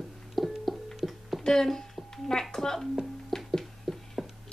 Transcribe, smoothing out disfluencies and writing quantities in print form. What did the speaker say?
The nightclub.